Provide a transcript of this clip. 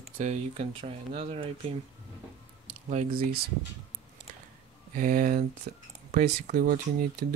You can try another IP like this, and basically what you need to do.